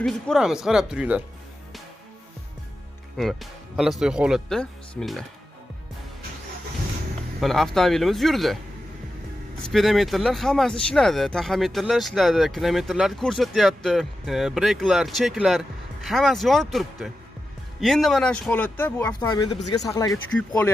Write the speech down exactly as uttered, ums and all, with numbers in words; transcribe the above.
Yurgizib ko'ramiz, qarab turinglar. Холостой holatda, bismillah. Mana avtomobilimiz yurdi. Spidometrlar hammasi ishladi, taxometrlar ishladi, kilometrlarni ko'rsatyapti, breyklar, cheklar hammasi yonib turibdi. Endi mana shu holatda bu avtomobilni bizga saqlagich kuyib qolyapti.